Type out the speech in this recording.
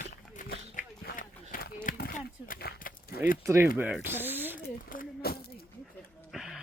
Three birds.